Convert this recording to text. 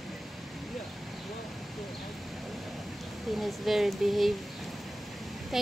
Finn is very behaved.